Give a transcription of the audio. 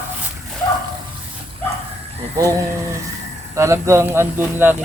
So, kung talagang andun lagi.